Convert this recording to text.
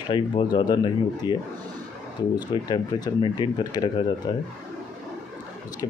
Life बहुत ज़्यादा नहीं होती है, तो उसको एक टेम्परेचर मेंटेन करके रखा जाता है। उसके।